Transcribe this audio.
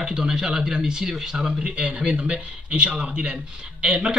Arki doonaa insha Allah hadii laadmo sidai u xisaabaan berri habeen dambe insha Allah hadii laadmo. Marka.